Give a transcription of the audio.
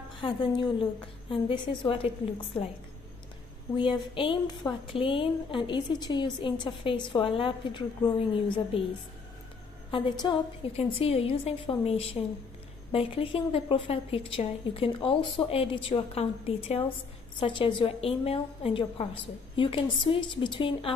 Has a new look, and this is what it looks like. We have aimed for a clean and easy to use interface for a rapidly growing user base. At the top, you can see your user information. By clicking the profile picture, you can also edit your account details, such as your email and your password. You can switch between